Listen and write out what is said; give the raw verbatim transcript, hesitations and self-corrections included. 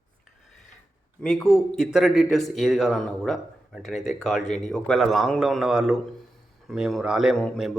మీకు ఇతర డీటెయిల్స్ ఏది కావాలన్నా కూడా వెంటనే అయితే కాల్ చేయండి. ఒకవేళ లాంగ్లో ఉన్న వాళ్ళు మేము రాలేము, మేము.